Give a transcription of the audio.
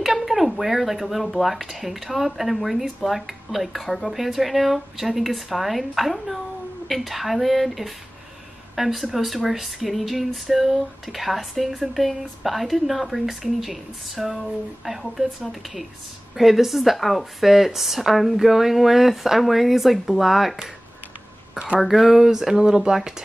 I'm gonna wear like a little black tank top, and I'm wearing these black like cargo pants right now, which I think is fine. I don't know in Thailand if I'm supposed to wear skinny jeans still to castings and things, but I did not bring skinny jeans, so I hope that's not the case. Okay, this is the outfit I'm going with. I'm wearing these like black cargos and a little black